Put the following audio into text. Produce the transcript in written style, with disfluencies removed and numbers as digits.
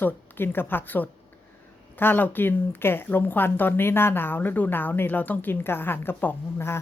สดกินกับผักสด ถ้าเรากินแกะลมควันตอนนี้หน้าหนาวฤดูหนาวนี่เราต้องกินกับอาหารกระป๋องนะคะ